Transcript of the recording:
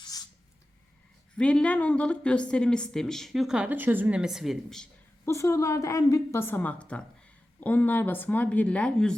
Verilen ondalık gösterimi istemiş. Yukarıda çözümlemesi verilmiş. Bu sorularda en büyük basamaktan onlar basamağı birler, yüzler.